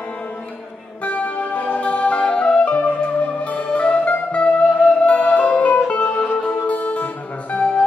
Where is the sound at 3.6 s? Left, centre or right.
Left.